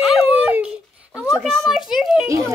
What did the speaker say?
And look how much you can.